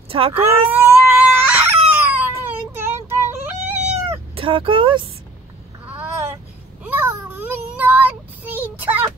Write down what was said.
Tacos? Tacos? No, not see tacos.